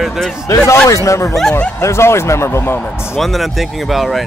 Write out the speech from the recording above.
There's always memorable moments. One that I'm thinking about right